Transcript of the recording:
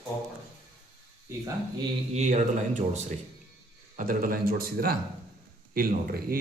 ಈಗ ಈ ಎರಡು ಲೈನ್ ಜೋಡಿಸ್ರಿ. ಅದೆರಡು ಲೈನ್ ಜೋಡಿಸಿದ್ರಾ? ಇಲ್ಲಿ ನೋಡ್ರಿ. ಈ.